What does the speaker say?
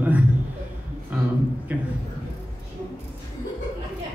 Okay.